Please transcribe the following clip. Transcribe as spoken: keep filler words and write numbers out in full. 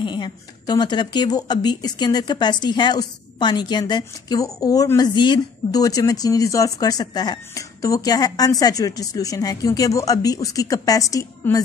हैं। तो मतलब कि वो अभी इसके अंदर कैपेसिटी है उस पानी के अंदर कि वो और मज़ीद दो चम्मच चीनी डिज़ोल्व कर सकता है। तो वो क्या है? अनसैचुरेटेड सोल्यूशन है, क्योंकि वो अभी उसकी कैपेसिटी।